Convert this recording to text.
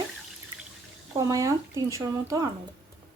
কমায়া 300-র মতো আনো।